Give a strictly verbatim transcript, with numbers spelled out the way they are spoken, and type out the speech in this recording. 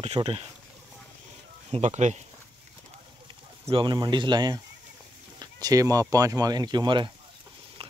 छोटे छोटे बकरे जो हमने मंडी से लाए हैं, छः माह पाँच माह इनकी उम्र है।